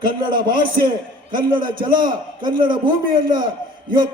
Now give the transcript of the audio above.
ಕನ್ನಡ ಭಾಷೆ, ಕನ್ನಡ ಜಲ, ಕನ್ನಡ ಭೂಮಿಯನ್ನ ಇವತ್ತು.